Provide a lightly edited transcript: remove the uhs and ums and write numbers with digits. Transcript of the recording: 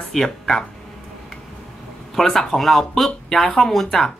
เสียบกับ โทรศัพท์ของเราปุ๊บย้ายข้อมูลจาก